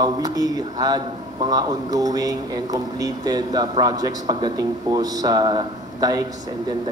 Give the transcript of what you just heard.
We had mga ongoing and completed projects pagdating po sa dikes and then